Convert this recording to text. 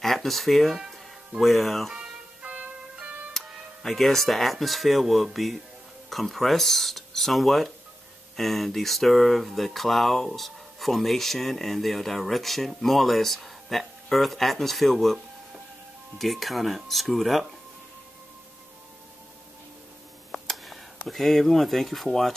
Atmosphere, where I guess the atmosphere will be compressed somewhat and disturb the clouds formation and their direction. More or less, that Earth atmosphere will get kind of screwed up. Okay, everyone, thank you for watching.